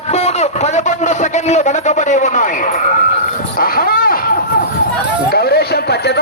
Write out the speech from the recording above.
11 సెకండ్లు వెనకబడి ఉన్నాయి. ఆహా, గౌరేశం.